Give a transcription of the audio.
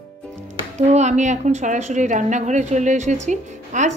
তো আমি এখন সরাসরি রান্নাঘরে চলে এসেছি। আজ